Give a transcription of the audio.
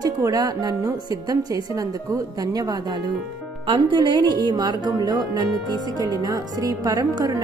కూడా నన్ను సిద్ధం చేసినందుకు ధన్యవాదాలు. అంతులేని ఈ మార్గంలో నన్ను తీసుకెళ్లిన శ్రీ పరం కరుణ.